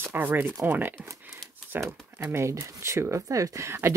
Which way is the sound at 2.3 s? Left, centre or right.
Right.